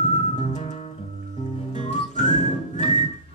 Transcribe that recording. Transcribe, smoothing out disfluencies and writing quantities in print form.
(no speech)